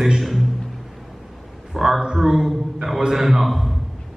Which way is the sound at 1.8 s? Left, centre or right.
Centre.